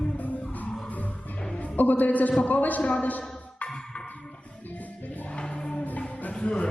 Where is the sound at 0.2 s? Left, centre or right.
Left.